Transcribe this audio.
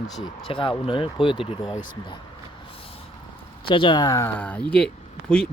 제가 오늘 보여드리도록 하겠습니다. 짜잔, 이게.